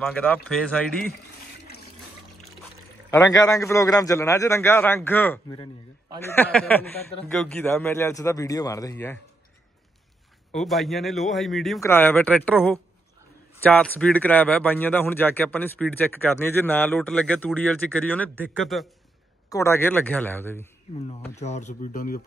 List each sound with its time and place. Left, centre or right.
0.0 s speech: centre
3.1 s a man's voice: centre
10.5 s a man's voice: centre
21.2 s speech: left